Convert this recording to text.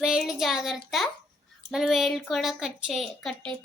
వేళ్ళు జాగ్రత్త, మన వేళ్ళు కూడా కట్.